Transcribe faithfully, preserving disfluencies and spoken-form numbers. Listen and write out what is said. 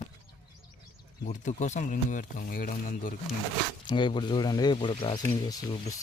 గుర్తు కోసం రింగ్ పెడతాం, ఏడు వందలు దొరికింది. ఇంకా ఇప్పుడు చూడండి, ఇప్పుడు క్రాసింగ్ చేసి చూపిస్తాం.